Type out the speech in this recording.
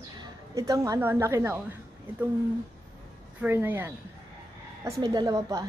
Itong ano, ang laki na oh. Itong fern na yan. Tapos may dalawa pa.